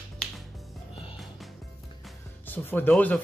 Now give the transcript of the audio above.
So for those of